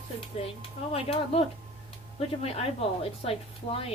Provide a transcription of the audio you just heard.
Thing. Oh my god, look! Look at my eyeball. It's like flying.